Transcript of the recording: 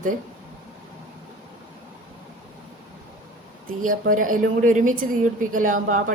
തീ അപ്പോൾ എല്ലാം കൂടി ഒരുമിച്ച് തീ പിടിപ്പിക്കലാകുമ്പോൾ ആ.